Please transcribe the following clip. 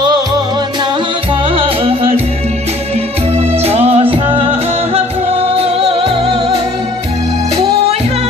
나가는 저 사공.